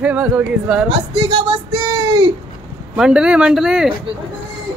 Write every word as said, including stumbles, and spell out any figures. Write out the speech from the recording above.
Famous होगी इस बार। हस्ती का बस्ती। मंडली मंडली।